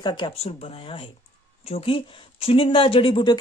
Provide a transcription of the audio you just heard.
का कैप्सूल बनाया है, जो कि चुनिंदा जड़ी बूटियों।